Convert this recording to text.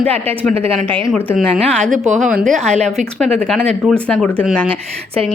Attach பண்ணுறதுக்கான time கொடுத்துருந்தாங்க. அது போக வந்து அதில் ஃபிக்ஸ் பண்ணுறதுக்கான அந்த டூல்ஸ் தான் கொடுத்துருந்தாங்க. சரிங்களா?